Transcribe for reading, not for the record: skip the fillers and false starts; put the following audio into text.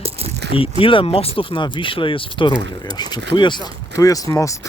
I ile mostów na Wiśle jest w Toruniu jeszcze? Tu jest most.